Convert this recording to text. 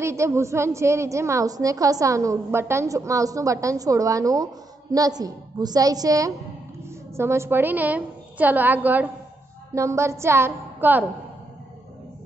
રીતે ભૂસવાનું છે એ રીતે માઉસને ખસાવાનું, માઉસનું બટન છોડવાનું નથી. ભૂસાય છે? સમજ પડી ને? ચાલો આગળ નંબર 4 કરો.